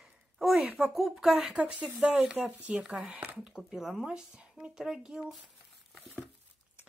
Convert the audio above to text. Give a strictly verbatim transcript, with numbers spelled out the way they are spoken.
Ой, покупка, как всегда, это аптека. Вот купила мазь Метрогил.